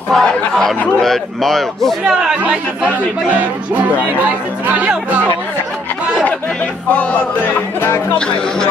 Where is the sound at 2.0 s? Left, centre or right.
Centre.